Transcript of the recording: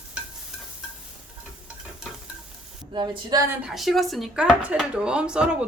그 다음에 지단은 다 식었으니까 채를 좀 썰어.